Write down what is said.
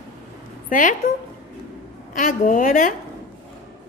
Certo? Agora,